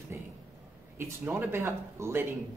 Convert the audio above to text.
It's not about letting